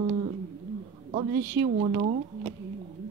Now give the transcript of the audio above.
81.